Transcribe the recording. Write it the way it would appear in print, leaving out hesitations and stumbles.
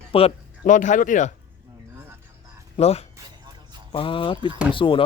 เปิดนอนท้ายรถนี่เหรอ เหรอ ป๊าดปิดคุมสู้เนาะ